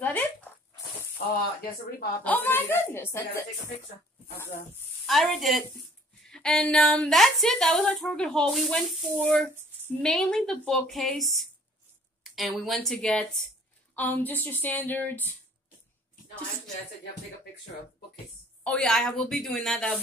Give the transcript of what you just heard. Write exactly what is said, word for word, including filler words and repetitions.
That it? Uh, yes, sirree, Bob. Oh my goodness, that's it. You gotta take a picture of the. I already did it. And um, that's it. That was our Target haul. We went for mainly the bookcase, and we went to get um just your standards. No, actually, I said you have to take a picture of the bookcase. Oh yeah, I will be doing that. That'll be.